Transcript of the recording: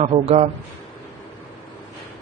होगा।